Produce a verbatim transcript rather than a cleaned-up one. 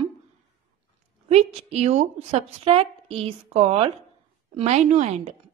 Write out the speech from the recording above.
Which you subtract is called minuend.